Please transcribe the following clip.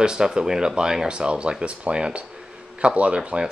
There's stuff that we ended up buying ourselves, like this plant, a couple other plants.